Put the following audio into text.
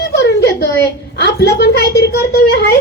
करून घेतोय. आपलं पण काहीतरी कर्तव्य आहे.